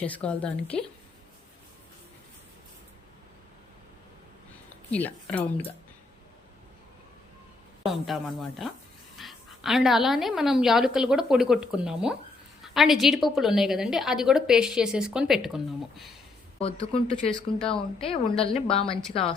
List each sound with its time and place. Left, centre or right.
0.0 s a woman's voice: centre
4.9 s speech: centre
7.9 s a woman's voice: centre
16.9 s a woman's voice: left